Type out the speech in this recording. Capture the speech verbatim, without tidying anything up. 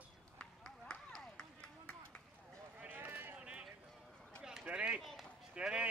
All right. Steady. Steady.